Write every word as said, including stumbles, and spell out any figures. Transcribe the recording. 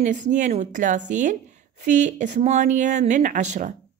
اثنين وثلاثين في ثمانية من عشرة.